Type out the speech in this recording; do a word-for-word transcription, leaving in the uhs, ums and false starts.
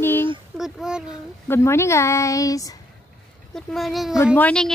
Good morning. Good morning, guys. Good morning. Good morning.